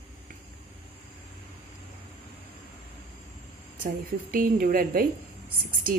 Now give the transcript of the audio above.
Sorry, 15 divided by 60.